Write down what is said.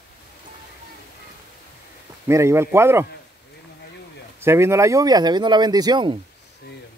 Mira, ahí va el cuadro. Se vino la lluvia, se vino la bendición. Sí.